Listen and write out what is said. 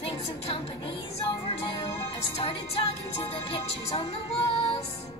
Think some company's overdue. I've started talking to the pictures on the walls.